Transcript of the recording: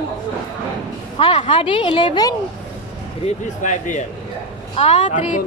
Ha, Hadi, 11? 3 piece 5 riyal. Ah, 3.